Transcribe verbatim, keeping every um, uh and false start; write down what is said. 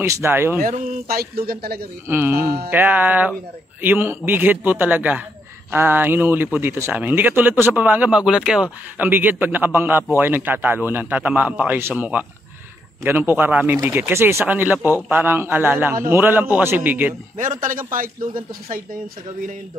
Isda yun. Merong paitlogan talaga rito. Mm. Sa, Kaya sa gawin na rin. Yung big head po talaga, ah, hinuhuli po dito sa amin. Hindi katulad po sa Pampanga, magulat kayo. Ang big head, pag nakabangka po kayo, nagtatalunan, tatamaan pa kayo sa muka. Ganun po karami big head. Kasi sa kanila po, parang alalang. Ano, Mura lang po kasi big head. Meron talagang paitlogan to sa side na yun, sa gawin na yun doon.